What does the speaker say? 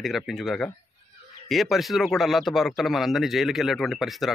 బయటికి రప్పించుగాక. ఏ పరిస్థితిలో కూడా అల్లాహ్ తబారక్ తఆలా మనందరినీ జైలుకి వెళ్ళేటువంటి పరిస్థితి.